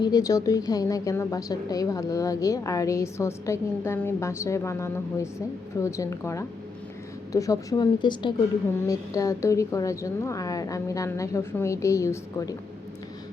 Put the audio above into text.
বাইরে যতই খাই না কেন বাসারটাই ভালো লাগে। আর এই সসটা কিন্তু আমি বাসায় বানানো হয়েছে, ফ্রোজেন করা। তো সবসময় আমি চেষ্টা করি হোমমেডটা তৈরি করার জন্য, আর আমি রান্নায় সবসময় এটাই ইউজ করি।